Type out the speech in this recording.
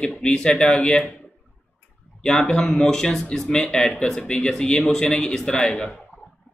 Preset आ गया है। यहाँ पे हम मोशंस इसमें ऐड कर सकते हैं, जैसे ये मोशन है ये इस तरह आएगा।